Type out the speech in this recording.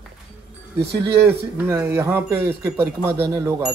इसीलिए यहाँ पे इसके परिक्रमा देने लोग आते।